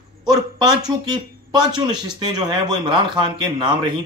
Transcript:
और पांचों की पांचों नशिस्तें जो हैं वो इमरान खान के नाम रही।